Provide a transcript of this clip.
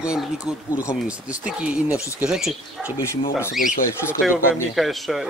Gołębniku uruchomimy statystyki i inne wszystkie rzeczy, żebyśmy mogli sobie słuchać wszystko Do tego dokładnie. Gołębnika jeszcze.